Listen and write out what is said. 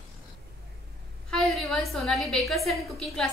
Hi everyone, Sonali Bakers and Cooking.